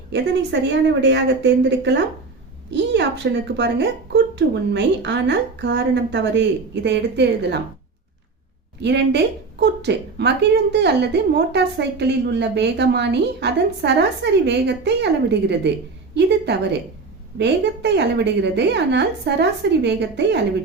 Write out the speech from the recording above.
எதனை சரியான விடையாக தேர்ந்தெடுக்கலாம்? இ ஆப்ஷனுக்கு பாருங்க, கூற்று உண்மை ஆனால் காரணம் தவறு. இதை எடுத்து எழுதலாம். 2 கூற்று, மகிழுந்து அல்லது மோட்டார் சைக்கிளில் உள்ள வேகமானி அதன் சராசரி வேகத்தை அளவிடுகிறது. இது தவறு. வேகத்தை அளவிடுகிறது ஆனால் சராசரி வேகத்தை அளவிடுகிறது.